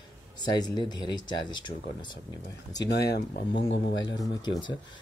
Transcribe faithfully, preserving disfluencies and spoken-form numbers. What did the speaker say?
साइजले धेरै charge store गर्न सक्ने भयो। भनेपछि नयाँ महँगो मोबाइलहरूमा के हुन्छ?